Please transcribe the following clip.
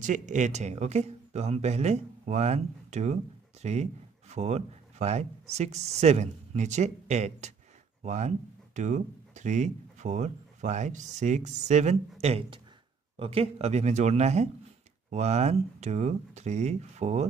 नीचे 8 है। ओके, तो हम पहले 1 2 3 4 5 6 7, नीचे 8, 1 2 3 4 5 6 7 8। ओके, अभी हमें जोड़ना है 1 2 3 4।